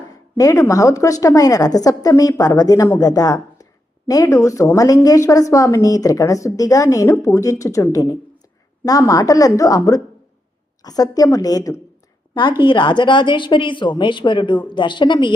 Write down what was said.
నేడు మహోత్కృష్టమైన రథసప్తమి పర్వదినము గదా. నేడు సోమలింగేశ్వర స్వామిని త్రికరణశుద్ధిగా నేను పూజించుచుంటిని. నా మాటలందు అసత్యము లేదు. నాకు ఈ రాజరాజేశ్వరి సోమేశ్వరుడు దర్శనమియ్య.